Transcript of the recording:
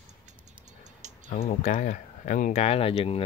Ấn một cái rồi, ấn một cái là dừng.